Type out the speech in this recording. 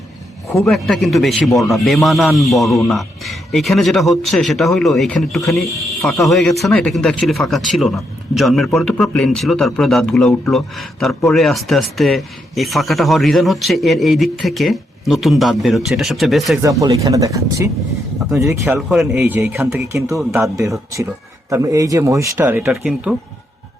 খুব একটা কিন্তু বেশি বড় না, বেমানান বড় না। এখানে যেটা হচ্ছে সেটা হইলো এখানে একটুখানি ফাঁকা হয়ে গেছে না, এটা কিন্তু অ্যাকচুয়ালি ফাঁকা ছিল না, জন্মের পরে তো পুরো প্লেন ছিল, তারপরে দাঁতগুলো উঠলো, তারপরে আস্তে আস্তে এই ফাঁকাটা হওয়ার রিজন হচ্ছে এর এই দিক থেকে নতুন দাঁত বেরোচ্ছে। এটা সবচেয়ে বেস্ট এক্সাম্পল এখানে দেখাচ্ছি। আপনি যদি খেয়াল করেন এই যে এইখান থেকে কিন্তু দাঁত বের হচ্ছিল, তার মানে এই যে মহিষটার এটার কিন্তু